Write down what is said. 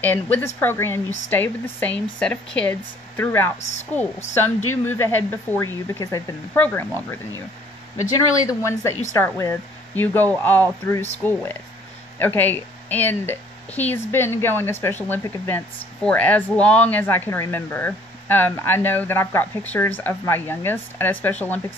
And with this program, you stay with the same set of kids throughout school. Some do move ahead before you because they've been in the program longer than you. But generally, the ones that you start with, you go all through school with. Okay, and he's been going to Special Olympic events for as long as I can remember. I know that I've got pictures of my youngest at a Special Olympics.